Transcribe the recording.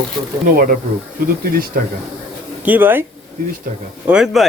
কোনো ওয়াটারপ্রুফ, শুধু 30 টাকা। কি ভাই? 30 টাকা। ওহিদ ভাই।